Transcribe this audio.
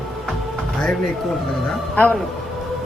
Iron ఎక్కువ ఉంటుంది కదా? అవును.